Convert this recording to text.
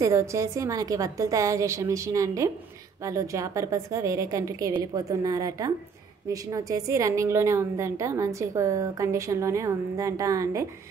ఇది వచ్చేసి మనకి వత్తులు తయారు చేసే మిషన్ అండి. వాళ్ళు జాబ్ పర్పస్గా వేరే కంట్రీకి వెళ్ళిపోతున్నారట. మిషన్ వచ్చేసి రన్నింగ్లోనే ఉందంట, మంచి కండిషన్లోనే ఉందంట అండి.